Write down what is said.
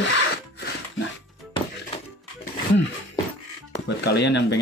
Nah, buat kalian yang pengen